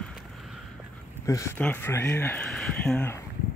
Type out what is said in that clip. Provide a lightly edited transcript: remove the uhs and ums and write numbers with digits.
This stuff right here, yeah.